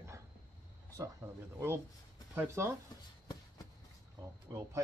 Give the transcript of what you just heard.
So now that we have the oil pipes off, oil pipe.